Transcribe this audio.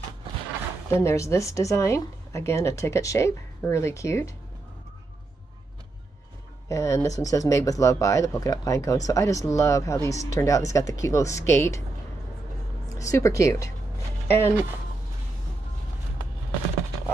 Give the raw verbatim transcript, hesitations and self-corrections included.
Then there's this design. Again, a ticket shape, really cute. And this one says made with love by the Polka Dot Pinecone. So I just love how these turned out. It's got the cute little skate. Super cute. And